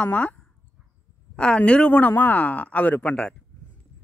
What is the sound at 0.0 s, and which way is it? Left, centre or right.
Speech, left.